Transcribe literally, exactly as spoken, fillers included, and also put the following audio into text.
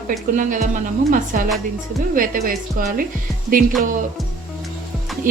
పెట్టుకున్నాం కదా మనము మసాలా దినుసులు, ఇవైతే వేసుకోవాలి. దీంట్లో.